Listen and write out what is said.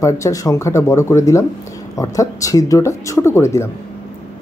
Aperture সংখ্যাটা বড় করে দিলাম, অর্থাৎ ছিদ্রটা ছোট করে দিলাম।